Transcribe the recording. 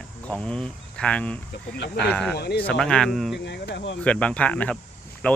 ของทาง สำนักงาน เขื่อนบางพระนะครับ เรา